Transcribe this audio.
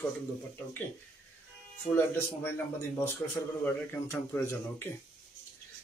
Cotton dupatta. Okay, full address, mobile number দিয়ে inbox করে ফেলবেন, অর্ডার কনফার্ম করে জানো। ওকে।